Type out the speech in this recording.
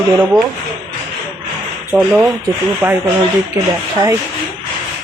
বেরোবো। চলো যেটুকু পারি তোমাদেরকে দেখাই।